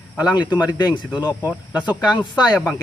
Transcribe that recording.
Alanglitum arideng si dolo apot, laso kangsai abang ke.